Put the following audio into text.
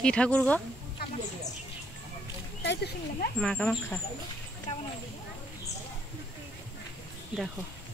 কি ঠাকুর গো? মা কামাখ্যা। দেখো।